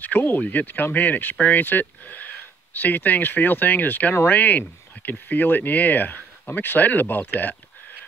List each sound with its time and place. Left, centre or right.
0.0 s speech: left